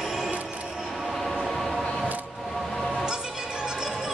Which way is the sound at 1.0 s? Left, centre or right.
Centre.